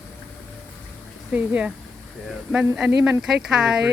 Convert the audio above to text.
See here. มันอันนี้มันคล้าย